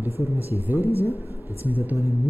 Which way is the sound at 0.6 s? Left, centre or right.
Right.